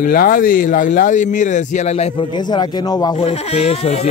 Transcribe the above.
La Gladys, mire, decía la Gladys, ¿por qué será que no bajo de peso? Decía.